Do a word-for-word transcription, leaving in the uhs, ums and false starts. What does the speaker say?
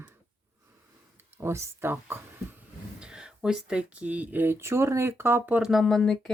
Ось так. Ось такий чорний капор на манекені.